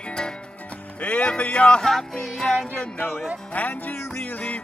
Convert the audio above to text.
If you're happy and you know it, and you really